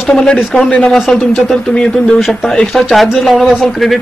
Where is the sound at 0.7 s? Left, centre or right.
Left.